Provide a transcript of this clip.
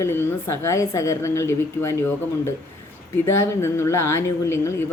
നിന്ന് സഹായ സഹകരണങ്ങൾ ലഭിക്കുവാൻ യോഗമുണ്ട്. പിതാവിൽ നിന്നുള്ള ആനുകൂല്യങ്ങൾ ഇവർ.